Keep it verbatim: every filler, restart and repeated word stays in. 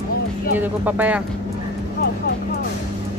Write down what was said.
ये देखो पपाया।